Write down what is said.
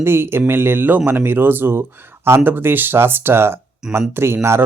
ఎమ్మెల్యేల్లో మనం ఈరోజు ఆంధ్రప్రదేశ్ రాష్ట్ర మంత్రి నారా